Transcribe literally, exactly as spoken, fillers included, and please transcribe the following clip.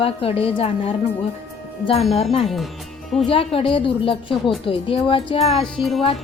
देवाकडे जाणार जाणार नाही. पूजाकडे दुर्लक्ष होतोय. देवाचे आशीर्वाद.